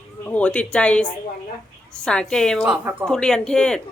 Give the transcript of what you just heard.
โอ้โห ติดใจ สาเก กรอบค่ะกรอบ ทุเรียนเทศ